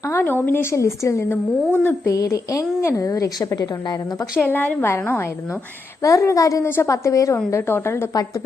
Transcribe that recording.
ആ നോമിനേഷൻ ലിസ്റ്റിൽ നിന്ന് 3 പേര് എങ്ങനെയോ രക്ഷപ്പെട്ടിട്ടുണ്ടായിരുന്നു. പക്ഷേ എല്ലാവരും വരണമായിരുന്നു. വേറൊരു കാര്യം എന്ന് വെച്ചാൽ 10 പേരുണ്ട് ടോട്ടൽ. 10.